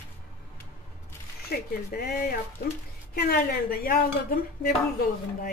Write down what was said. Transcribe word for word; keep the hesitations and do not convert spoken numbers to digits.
Şu şekilde yaptım. Kenarlarını da yağladım ve buzdolabında.